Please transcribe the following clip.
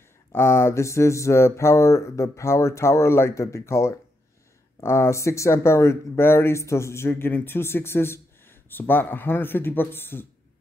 This is the power tower light that they call it. 6 amp hour batteries, so you're getting 2 sixes. It's about 150 bucks.